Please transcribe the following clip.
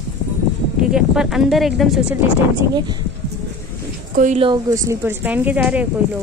ठीक है। पर अंदर एकदम सोशल डिस्टेंसिंग है, कोई लोग स्लीपर्स पहन के जा रहे हैं, कोई लोग।